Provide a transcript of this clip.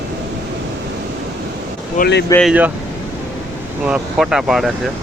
ઓલી બે જો ફોટા પાડે છે.